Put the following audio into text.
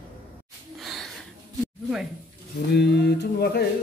बुरैथ' नुवाखै।